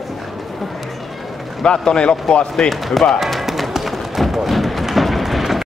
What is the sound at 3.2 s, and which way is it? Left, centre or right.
Music, centre.